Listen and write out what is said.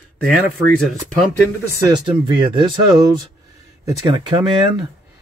The antifreeze that is pumped into the system via this hose, it's going to come in.